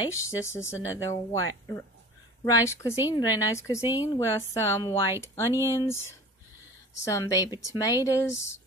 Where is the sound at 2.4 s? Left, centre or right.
Centre.